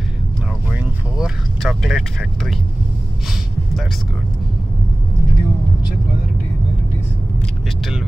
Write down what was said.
Now going for chocolate factory. That's good. Did you check where it is? Still.